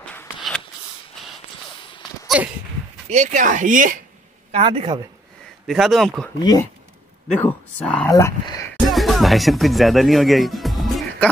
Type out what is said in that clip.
ये क्या है? ये कहाँ दिखा बे? दिखा दो हमको। ये देखो साला। भाई साहब, कुछ ज्यादा नहीं हो गया ये?